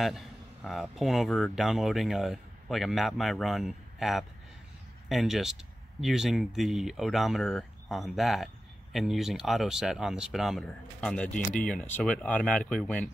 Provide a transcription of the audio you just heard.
Pulling over, downloading a MapMyRun app, and just using the odometer on that and using auto set on the speedometer on the D&D unit. So it automatically went